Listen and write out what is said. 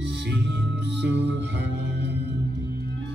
Seems so hard.